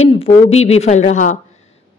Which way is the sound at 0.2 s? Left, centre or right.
Left.